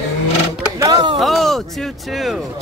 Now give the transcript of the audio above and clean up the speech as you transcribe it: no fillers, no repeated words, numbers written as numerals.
No! Oh, 2-2.